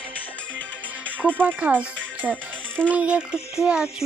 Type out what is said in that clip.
Kupa kastı. Şu mega kutuyu.